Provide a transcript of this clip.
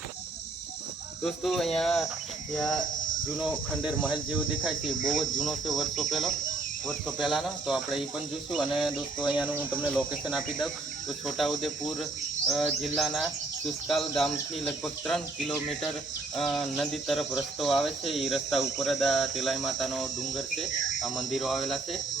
દોસ્તો, અહીંયા જ્યાં જૂનો ખંડેર મહેલ જેવું દેખાય છે, બહુ જ જૂનો છે, વર્ષો પહેલાંનો. તો આપણે એ પણ જોઈશું. અને દોસ્તો, અહીંયાનું હું તમને લોકેશન આપી દઉં તો છોટાઉદેપુર જિલ્લાના સુસ્કાલ ગામથી લગભગ 3 કિલોમીટર નદી તરફ રસ્તો આવે છે. એ રસ્તા ઉપર જ આ તેલાઈ માતાનો ડુંગર છે, આ મંદિરો આવેલા છે.